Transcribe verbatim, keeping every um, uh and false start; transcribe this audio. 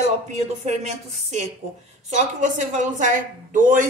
Envelopinho do fermento seco. Só que você vai usar dois.